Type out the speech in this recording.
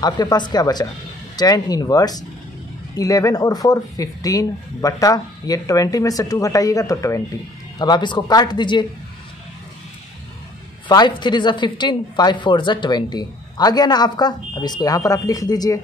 आपके पास क्या बचा, टेन इनवर्स 11 और 4 15 बटा ये 20 में से 2 घटाइएगा तो 20। अब आप इसको काट दीजिए, 5 3 ज़ा 15, 5 4 ज़ा 20 आ गया ना आपका। अब इसको यहाँ पर आप लिख दीजिए।